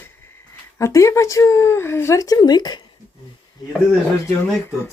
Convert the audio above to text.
А ти, я бачу, жартівник. Єдиний жартівник тут.